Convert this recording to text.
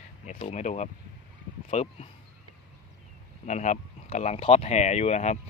เดี๋ยวซูมให้ดูครับ ฟึบ นั่นครับกำลังทอดแห่อยู่นะครับ